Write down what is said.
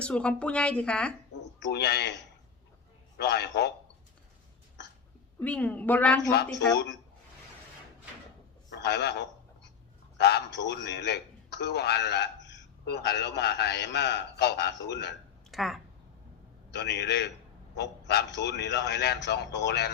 สูตรของปู่ใหญ่ติคะ ปู่ใหญ่ 106 วิ่งบนล่าง 6 ติคะ 30 ให้มา 630 นี่เลข คือว่าหันละ คือหันแล้วมาให้มา 950 น่ะ ค่ะ ตัวนี้เลข 630 นี่เราให้แล่นสองตัว แล่น